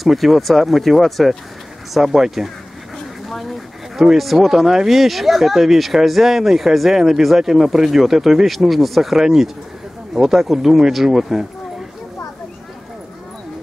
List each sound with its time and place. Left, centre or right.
0.0 s speech: centre
2.0 s speech: centre
3.3 s dog: centre
4.2 s speech: centre
9.2 s speech: centre